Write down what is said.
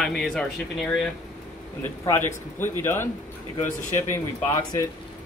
Behind me is our shipping area. When the project's completely done, it goes to shipping, we box it.